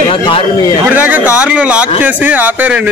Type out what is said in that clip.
ఇప్పుడు దాకా కార్లు లాక్ చేసి ఆపారండి.